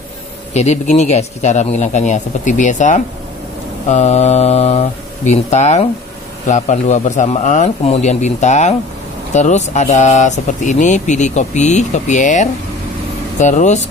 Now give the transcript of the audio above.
Jadi begini guys cara menghilangkannya. Seperti biasa, bintang 82 bersamaan, kemudian bintang, terus ada seperti ini, pilih copy, copier, terus.